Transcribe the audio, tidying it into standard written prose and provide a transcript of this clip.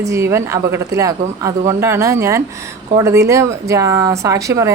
ജീവൻ അപകടത്തിലാകും. അതുകൊണ്ടാണ് ഞാൻ കോടതിയിൽ സാക്ഷി പറയാൻ.